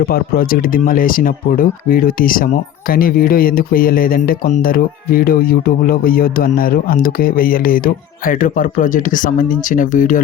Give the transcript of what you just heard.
Power project దిమ్మలు వేసినప్పుడు video తీసాము. కానీ వీడియో ఎందుకు వేయలేదంటే కొందరు వీడియో యూట్యూబ్లో వేయొద్దు అన్నారు, అందుకే వేయలేదు. హైడ్రో పవర్ ప్రాజెక్టుకి సంబంధించిన వీడియో.